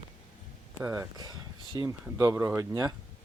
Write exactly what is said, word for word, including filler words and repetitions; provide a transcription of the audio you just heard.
Так, всім доброго дня.